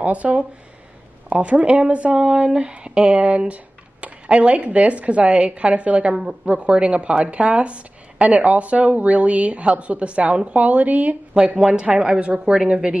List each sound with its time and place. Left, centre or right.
0.0 s a woman's voice: right